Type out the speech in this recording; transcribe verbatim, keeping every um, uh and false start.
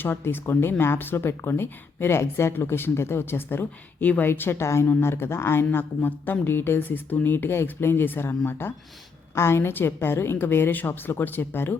Shot తీసుకోండి, మ్యాప్స్లో పెట్టుకోండి, మీరు ఎగ్జాక్ట్ లొకేషన్కి అయితే వచ్చేస్తారు. ఈ వైట్ షర్ట్ ఆయన ఉన్నారు కదా, ఆయన నాకు మొత్తం డీటెయిల్స్ ఇస్తూ నీట్గా ఎక్స్ప్లెయిన్ చేశారనమాట. ఆయనే చెప్పారు, ఇంకా వేరే షాప్స్లో కూడా చెప్పారు.